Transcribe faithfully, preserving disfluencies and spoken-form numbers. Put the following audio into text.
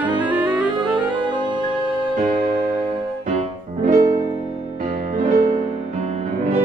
(no speech)